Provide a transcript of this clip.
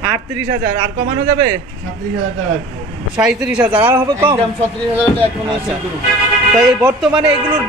38,000। আর কমানো যাবে? 37,000 টাকা রাখবো। 37,000। আর হবে কম? একদম 36,000 টাকা এখন সেল করবো। তো এই বর্তমানে এগুলোর